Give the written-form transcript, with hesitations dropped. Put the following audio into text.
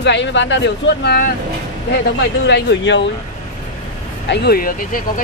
Gáy mới bán đà điểu suốt mà. Cái hệ thống 74 này anh gửi nhiều. Anh gửi cái sẽ có cái.